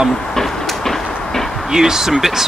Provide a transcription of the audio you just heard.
Used some bits